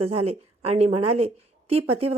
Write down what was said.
झाले आणि म्हणाले, ती पतिव्रता.